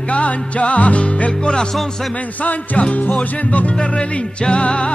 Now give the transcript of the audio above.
Cancha, el corazón se me ensancha oyéndote relinchar.